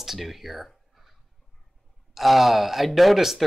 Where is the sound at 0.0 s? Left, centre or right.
Centre.